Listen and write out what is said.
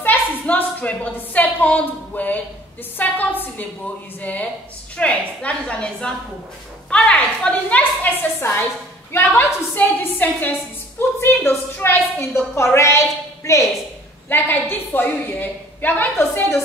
First is not stressed, but the second word, the second syllable is a stress. That is an example. All right, for the next exercise, you are going to say these sentences, putting the stress in the correct place, like I did for you here. You are going to say the